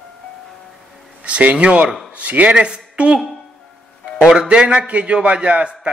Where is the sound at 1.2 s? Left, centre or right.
Right.